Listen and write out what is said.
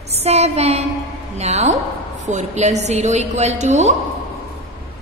7. Now 4 plus 0 equal to?